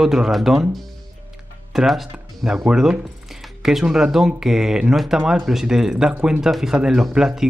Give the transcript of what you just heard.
Otro ratón, Trust, ¿de acuerdo? Que es un ratón que no está mal, pero si te das cuenta, fíjate en los plásticos.